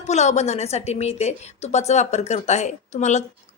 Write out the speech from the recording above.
पुलाव बनवण्यासाठी मी इथे तुपाचा वापर करत आहे. तुम्हाला.